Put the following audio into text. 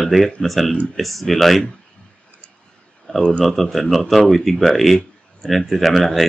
ديت مثلا spline أول نقطة وتاني نقطة، ويديك بقى إيه ان انت تعملها على.